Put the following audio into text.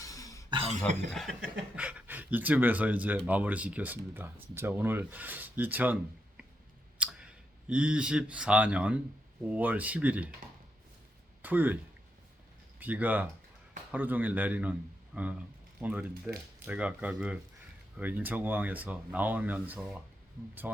감사합니다. 이쯤에서 이제 마무리 짓겠습니다. 진짜 오늘 2024년 5월 11일 토요일 비가 하루 종일 내리는 오늘인데 제가 아까 그 인천공항에서 나오면서.